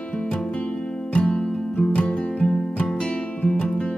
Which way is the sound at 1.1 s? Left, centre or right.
Left.